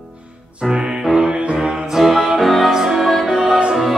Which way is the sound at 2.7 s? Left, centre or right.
Centre.